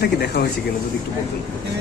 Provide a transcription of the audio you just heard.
কি দেখা হয়েছে কিনা যদি একটু বলতেন।